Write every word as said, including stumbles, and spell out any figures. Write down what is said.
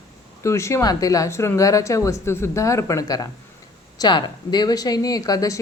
तुळशी मातेला शृंगाराच्या वस्तूसुद्धा अर्पण करा. चार, देवशयनी एकादशी.